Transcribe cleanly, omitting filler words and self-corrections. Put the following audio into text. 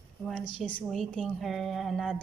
While she's waiting her another.